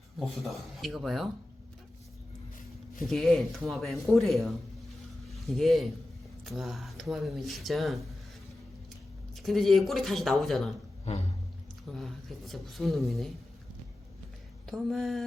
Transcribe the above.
없다. 이거 봐요. 이게 도마뱀 꼬리예요. 이게 와, 도마뱀이 진짜. 근데 얘 꼬리 다시 나오잖아. 응. 와, 그 진짜 무서운 놈이네. 도마.